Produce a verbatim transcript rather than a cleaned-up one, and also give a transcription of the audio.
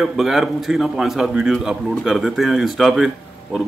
बगैर पूछे ही ना पाँच सात वीडियोस अपलोड कर देते हैं इंस्टा पे। और।